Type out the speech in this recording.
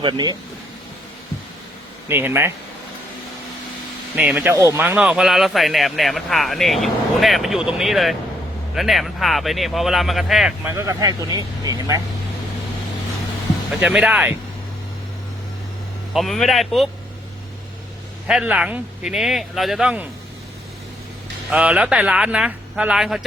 แบบนี้ นี่เห็นไหม นี่มันจะโอบมาข้างนอกพอเราใส่แหนบแหนบมันผ่านี่หูแหนบมันอยู่ตรงนี้เลย แล้วแหนบมันผ่าไปนี่พอเวลามันกระแทกมันก็กระแทกตัวนี้นี่เห็นไหม มันจะไม่ได้ พอมันไม่ได้ปุ๊บ แท่นหลังทีนี้เราจะต้อง แล้วแต่ร้านนะถ้าร้านเขา